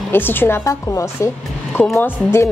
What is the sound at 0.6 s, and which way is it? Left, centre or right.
Speech, left.